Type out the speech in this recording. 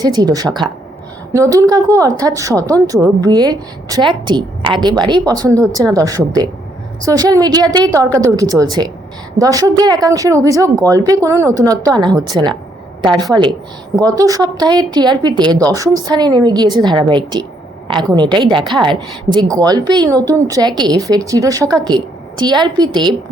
চিরসখা। নতুন কাকু অর্থাৎ স্বতন্ত্র বিয়ের ট্র্যাকটি একেবারেই পছন্দ হচ্ছে না দর্শকদের। সোশ্যাল মিডিয়াতেই তর্কাতর্কি চলছে। দর্শকদের একাংশের অভিযোগ, গল্পে কোনো নতুনত্ব আনা হচ্ছে না। তার ফলে গত সপ্তাহের টিআরপিতে দশম স্থানে নেমে গিয়েছে ধারাবাহিকটি। এখন এটাই দেখার যে গল্পে এই নতুন ট্র্যাকে ফের চিরসখাকে টিআরপিতে।